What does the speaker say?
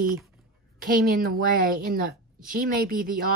Came in the way, she may be the